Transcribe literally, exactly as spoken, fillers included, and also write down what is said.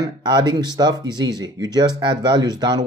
Adding stuff is easy. You just add values down.